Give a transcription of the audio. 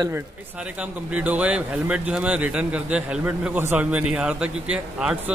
Helmet. सारे काम complete हो गए। हेलमेट जो है मैं रिटर्न कर दिया। हेलमेट मेरे को समझ में नहीं आ रहा था क्योंकि 800